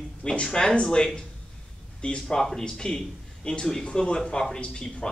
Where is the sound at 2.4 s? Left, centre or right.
Centre.